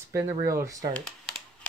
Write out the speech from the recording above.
Spin the reel to start.